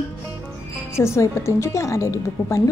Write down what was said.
Sesuai petunjuk yang ada di buku panduan.